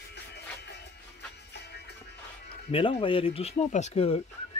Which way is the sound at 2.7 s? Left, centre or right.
Left.